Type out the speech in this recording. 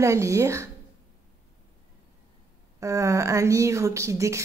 À lire. Un livre qui décrit